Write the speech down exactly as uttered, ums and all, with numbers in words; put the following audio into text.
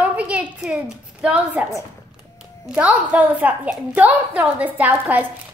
Don't forget to throw this out. Wait. Don't throw this out yet. Don't throw this out because